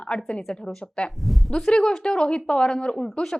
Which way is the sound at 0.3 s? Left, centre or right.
Centre.